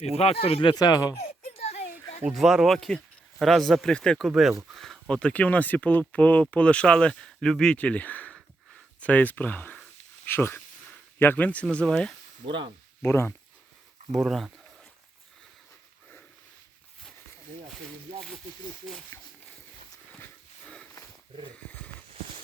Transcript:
І трактор для цього. У 2 роки раз запрягти кобилу. Отакі у нас і полишали любителі цієї справи. Що? Як він це називає? Буран. Буран. Буран. Я яблуко трусу.